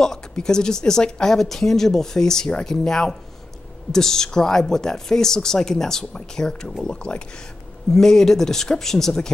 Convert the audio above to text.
Because it just is like I have a tangible face here. I can now describe what that face looks like, and that's what my character will look like. Made the descriptions of the